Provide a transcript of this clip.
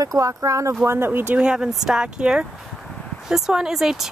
Quick walk around of one that we do have in stock here. This one is a